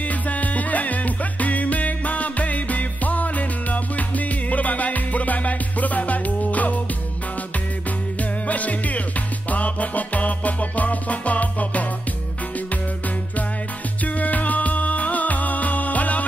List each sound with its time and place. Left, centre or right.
0.1 s music: left
8.2 s music: left
14.0 s music: left